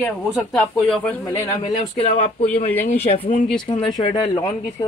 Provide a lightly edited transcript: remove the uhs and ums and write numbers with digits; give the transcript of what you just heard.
हो सकता है आपको ये ऑफर्स मिले ना मिले। उसके अलावा आपको ये मिल जाएंगे शेफून की इसके अंदर शर्ट है, लॉन की इसके।